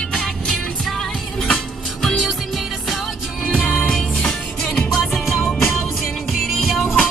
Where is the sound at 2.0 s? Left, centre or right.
Centre.